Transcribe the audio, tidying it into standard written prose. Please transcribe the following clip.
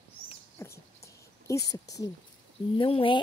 Aqui. Isso aqui não é.